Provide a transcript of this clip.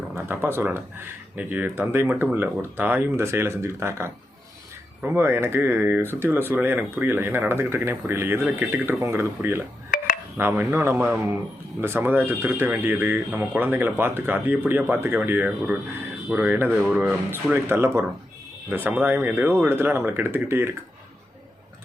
நான் தப்பாக சொல்லலை. இன்றைக்கி தந்தை மட்டும் இல்லை, ஒரு தாயும் இந்த செயலை செஞ்சுக்கிட்டு தான் இருக்காங்க. ரொம்ப எனக்கு சுற்றி உள்ள சூழ்நிலை எனக்கு புரியலை, என்ன நடந்துக்கிட்டு இருக்குன்னே புரியலை, எதில் கெட்டுக்கிட்டு இருக்கோங்கிறது புரியலை. நாம் இன்னும் நம்ம இந்த சமுதாயத்தை திருத்த வேண்டியது, நம்ம குழந்தைங்களை பார்த்துக்க அதிகப்படியாக பார்த்துக்க வேண்டிய ஒரு ஒரு என்னது ஒரு சூழ்நிலைக்கு தள்ளப்படுறோம். இந்த சமுதாயம் ஏதோ ஒரு இடத்துல நம்மளை கெடுத்துக்கிட்டே இருக்குது.